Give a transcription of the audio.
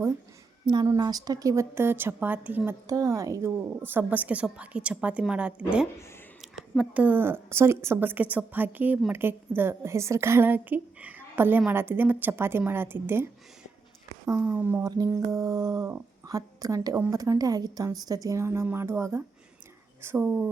ನಾನು ನಾಷ್ಟಕ್ಕೆ ಇವತ್ತು ಚಪಾತಿ ಮತ್ತು ಇದು ಸಬ್ಬಸಿಗೆ ಸೊಪ್ಪು ಹಾಕಿ ಚಪಾತಿ ಮಾಡಾತಿದ್ದೆ. ಮತ್ತು ಸಾರಿ, ಸಬ್ಬಸಿಗೆ ಸೊಪ್ಪು ಹಾಕಿ ಮಡ್ಕೆ ಇದು ಹೆಸ್ರು ಕಾಳು ಹಾಕಿ ಪಲ್ಯ ಮಾಡಾತಿದ್ದೆ ಮತ್ತು ಚಪಾತಿ ಮಾಡಾತಿದ್ದೆ. ಮಾರ್ನಿಂಗ್ 10 ಗಂಟೆ, 9 ಗಂಟೆ ಆಗಿತ್ತು ಅನಿಸ್ತೈತಿ ನಾನು ಮಾಡುವಾಗ. ಸೊ.